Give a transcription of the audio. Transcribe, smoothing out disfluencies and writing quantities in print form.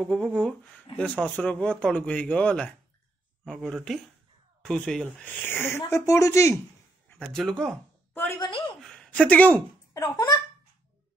ପକଉ ପକଉ ଏ ଶ୍ୱଶୁର ପୁଅ ତଳକୁ ହେଇଗଲା, ମୋ ଗୋଡ଼ଟି ଠୁସ୍ ହେଇଗଲା। ଏ ପଡୁଛି ବାଜ୍ୟ ଲୋକ। ପଡିବନି। ସେତିକି। ରହୁନା।